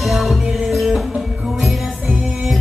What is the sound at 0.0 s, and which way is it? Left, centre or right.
Music, centre.